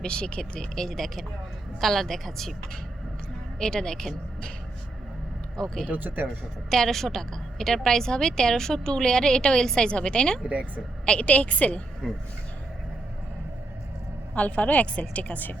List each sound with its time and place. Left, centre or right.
0.0 s a woman's voice: left; by 2.6 s centre
3.6 s a woman's voice: centre
5.6 s a woman's voice: centre
5.9 s speech: right
6.7 s a woman's voice: centre
11.3 s a woman's voice: left
12.0 s speech: centre
14.3 s a woman's voice: left